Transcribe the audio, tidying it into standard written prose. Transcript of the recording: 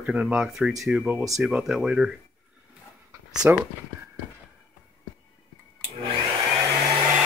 In Mach 3 too, but we'll see about that later. So.